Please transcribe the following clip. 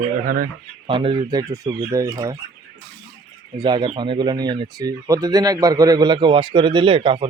এখানে পানি দিতে একটু সুবিধাই হয়। জায়গার পানিগুলো নিয়ে নিচ্ছি। প্রতিদিন একবার করে এগুলাকে ওয়াশ করে দিলে কাপড়।